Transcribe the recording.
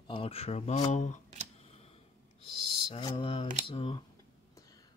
Ultra Ball, Salazzle.